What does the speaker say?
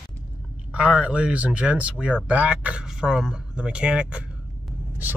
All right, ladies and gents, we are back from the mechanic. So